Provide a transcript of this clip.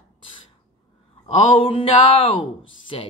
Oh no, said